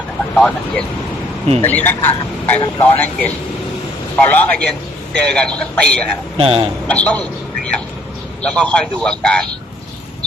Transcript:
มันร้อนทั้งเย็น แต่นี้ถ้าทานไปทั้งร้อนทั้งเย็น พอร้อนกับเย็นเจอกันมันก็ตีกันนะ มันต้องขยับ แล้วก็ค่อยดูอาการ